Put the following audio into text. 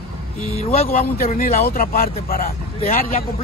Y luego vamos a intervenir la otra parte para dejar ya completo.